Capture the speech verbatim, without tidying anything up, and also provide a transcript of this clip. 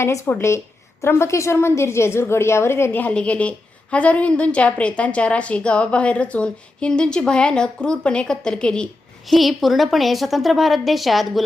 त्यानेच फोडले. त्र्यंबकेश्वर मंदिर, जेजूरगड यावरही त्यांनी हल्ले केले. हजारो हिंदूंच्या प्रेतांच्या राशी गावाबाहेर रचून हिंदूंची भयानक क्रूरपणे कत्तल केली. ही पूर्णपणे स्वतंत्र भारत देशात.